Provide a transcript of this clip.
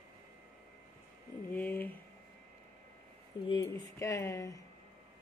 ये इसका है।